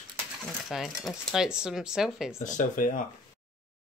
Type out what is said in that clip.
Okay, let's take some selfies then. Let's selfie it up.